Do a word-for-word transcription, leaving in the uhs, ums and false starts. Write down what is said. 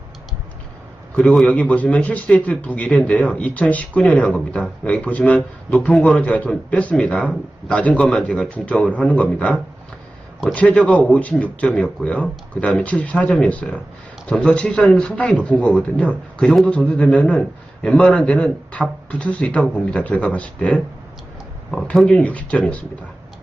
그리고 여기 보시면 힐스테이트 북 일 회인데요. 이천십구 년에 한 겁니다. 여기 보시면 높은 거는 제가 좀 뺐습니다. 낮은 것만 제가 중점을 하는 겁니다. 어, 최저가 오십육 점이었고요. 그 다음에 칠십사 점이었어요. 점수가 칠십사 점이면 상당히 높은 거거든요. 그 정도 점수 되면은 웬만한 데는 다 붙을 수 있다고 봅니다. 저희가 봤을 때. 어, 평균 육십 점이었습니다.